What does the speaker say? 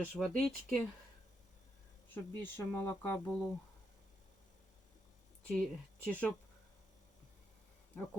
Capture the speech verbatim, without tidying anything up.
Ж водички, щоб більше молока було. Чи, чи щоб.